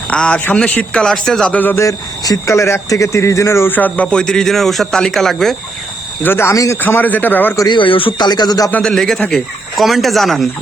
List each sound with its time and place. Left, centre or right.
0.1 s speech: centre
1.5 s a man's voice: left
1.7 s speech: left
3.7 s speech: left; by 5.5 s centre
6.2 s speech: left
6.8 s a man's voice: left
8.2 s speech: left
8.8 s speech: centre